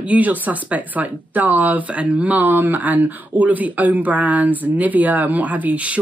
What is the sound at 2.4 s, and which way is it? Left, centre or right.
Speech, right.